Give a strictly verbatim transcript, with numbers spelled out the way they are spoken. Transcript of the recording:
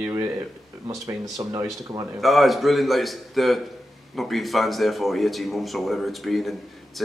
You, it must have been some noise to come onto. Oh, it's brilliant. Like, it's the not being fans there for eighteen months or whatever it's been, and.